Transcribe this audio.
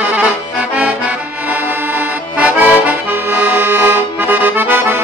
(no speech)